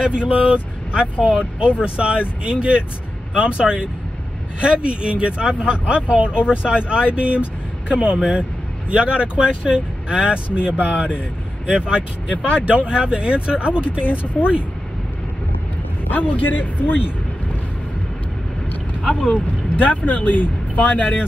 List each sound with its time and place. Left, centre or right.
0.0 s speech: right
14.0 s a man's voice: left
14.3 s speech: right
16.1 s a man's voice: left
19.1 s speech: left